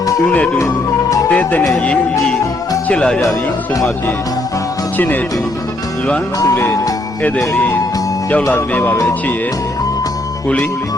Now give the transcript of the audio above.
တူနဲ့တူအသေးအသက်နဲ့ရင်းပြီးချစ်လာကြပြီဆိုမှဖြင့်အချစ်နဲ့တူလွမ်းသူတဲ့ဧည့်သည်လေးရောက်လာသမျှပါပဲအချစ်ရဲ့ကိုလေး။